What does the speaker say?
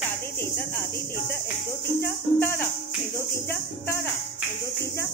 आदि तेता आदि तेता 1 2 3 4 तारा 1 2 3 4 तारा 1 2 3 4।